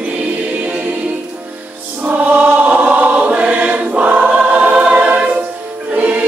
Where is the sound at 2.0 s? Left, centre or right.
Right.